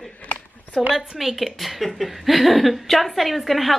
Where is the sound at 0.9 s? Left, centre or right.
Centre.